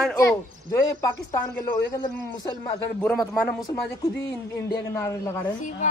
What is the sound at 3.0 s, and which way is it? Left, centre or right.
Speech, centre.